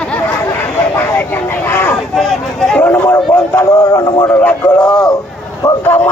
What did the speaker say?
రెండు మూడు బొంతలు, రెండు మూడు రగ్గులు, ఒక్క.